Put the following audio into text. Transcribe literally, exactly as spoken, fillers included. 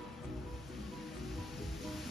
(no speech)